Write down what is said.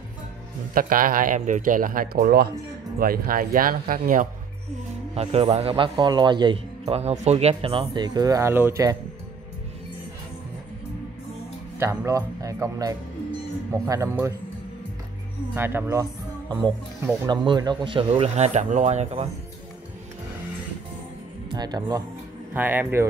Tất cả hai em đều chơi là hai cầu loa, vậy hai giá nó khác nhau. Cơ bản các bác có loa gì các bác có phối ghép cho nó thì cứ alo cho em. Trạm loa hai công này 1250, 200 loa, 150 nó cũng sở hữu là 200 loa nha các bác, 200 loa. Hai em đều.